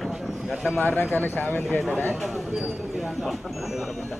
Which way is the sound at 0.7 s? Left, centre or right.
Left.